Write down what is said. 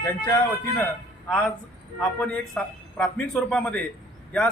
यांच्या वतीनं आज आपण एक प्राथमिक स्वरूपामध्ये या.